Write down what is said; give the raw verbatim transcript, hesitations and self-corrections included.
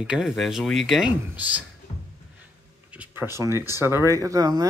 You go, there's all your games. Just press on the accelerator down there.